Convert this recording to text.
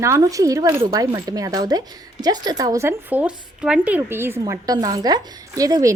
420 ரூபாய் மட்டுமே. அதாவது ஜஸ்ட் 1420 ருபீஸ் மட்டும்தாங்க. எது.